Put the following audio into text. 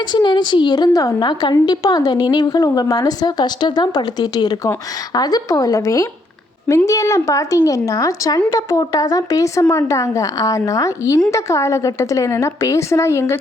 நினச்சி நினச்சி இருந்தோன்னா கண்டிப்பாக அந்த நினைவுகள் உங்கள் மனசை கஷ்டத்தான் படுத்திட்டு இருக்கும். அது போலவே முந்தியெல்லாம் பார்த்தீங்கன்னா சண்டை போட்டால் தான் பேச மாட்டாங்க. ஆனால் இந்த காலகட்டத்தில் என்னென்னா பேசுனா எங்கே